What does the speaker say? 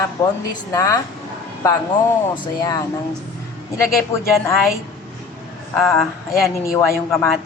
Boneless na bangus. Ayan. Ang nilagay po dyan ay, ayan, hiniwa yung kamatis.